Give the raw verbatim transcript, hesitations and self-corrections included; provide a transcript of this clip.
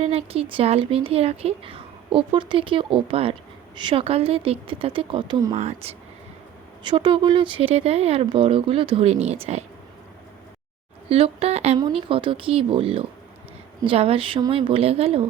নাকি জাল বেঁধে রাখে, ওপর থেকে ওপার সকালে দেখতে তাতে কত মাছ। ছোটোগুলো ছেড়ে দেয় আর বড়গুলো ধরে নিয়ে যায়। লোকটা এমনই কত কী বলল। যাওয়ার সময় বলে গেল।